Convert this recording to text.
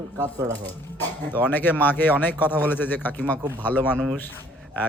কাজ করে রাখো। তো অনেকে মাকে অনেক কথা বলেছে যে কাকিমা খুব ভালো মানুষ।